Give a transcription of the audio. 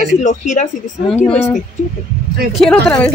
Y lo giras y dices, ay, quiero este. Quiero otra vez.